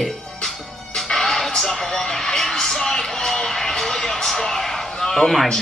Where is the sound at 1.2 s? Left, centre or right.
Centre.